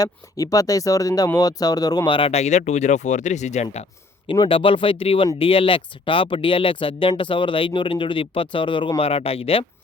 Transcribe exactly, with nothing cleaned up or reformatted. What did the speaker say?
ಇಪ್ಪತ್ತೈದು ಸಾವಿರದಿಂದ ಮೂವತ್ತು ಸಾವಿರದವರೆಗೂ ಮಾರಾಟ ಆಗಿದೆ two zero four three Syngenta. ಇನ್ನು double five three one D L X top D L X ಹದಿನೆಂಟು ಸಾವಿರದ ಐದುನೂರಿಂದ ಹಿಡಿದು ಇಪ್ಪತ್ತು ಸಾವಿರದವರೆಗೂ ಮಾರಾಟ ಆಗಿದೆ.